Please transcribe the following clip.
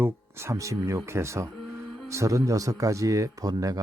36 해서 36가지의 번뇌가.